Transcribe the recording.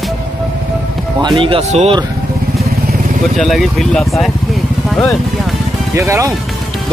पानी का शोर कुछ अलग ही फील लाता है। ये कह रहा हूँ।